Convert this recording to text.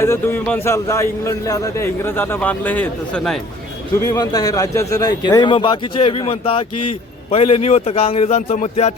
तर तुम्ही म्हणसाल जा इंग्लंडला, आता त्या इंग्रजांना बांधलं हे, तसं नाही. तुम्ही म्हणता हे राज्याचं नाही. नाही, मग बाकीचे बी म्हणता की पहिले नाही होतं का इंग्रजांचं, मग त्या.